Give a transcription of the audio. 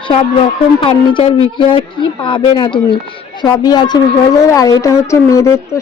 সব রকম ফার্নিচার বিক্রি হয়, কি পাবে না তুমি, সবই আছে বিগ বাজারে। আর এটা হচ্ছে মেয়েদের তো।